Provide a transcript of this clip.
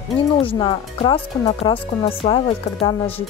Не нужно краску на краску наслаивать, когда она жидкая.